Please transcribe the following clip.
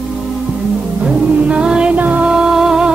Nai na.